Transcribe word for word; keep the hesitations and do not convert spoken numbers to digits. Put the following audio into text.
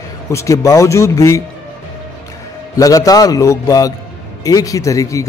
उसके बावजूद भी लगातार लोग बाग एक ही तरह की।